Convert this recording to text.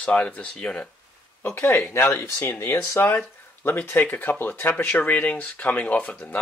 Side of this unit. Okay, now that you've seen the inside, let me take a couple of temperature readings coming off of the